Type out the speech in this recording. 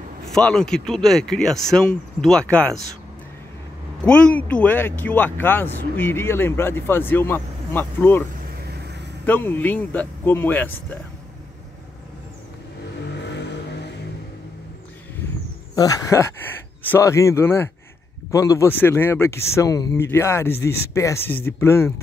Falam que tudo é criação do acaso. Quando é que o acaso iria lembrar de fazer uma flor tão linda como esta? Só rindo, né? Quando você lembra que são milhares de espécies de plantas.